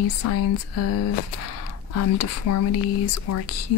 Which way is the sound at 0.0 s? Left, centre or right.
Left.